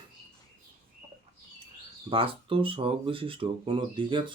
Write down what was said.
বাস্তব সহগ বিশিষ্ট কোনো দ্বিঘাত।